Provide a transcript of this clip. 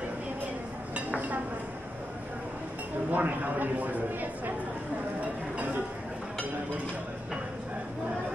Good morning. How are you today?